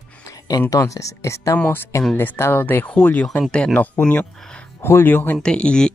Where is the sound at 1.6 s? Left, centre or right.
Left.